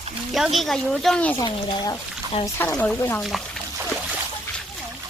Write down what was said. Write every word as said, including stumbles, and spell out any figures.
여기가 요정의 성이래요. 아, 사람 얼굴 나온다.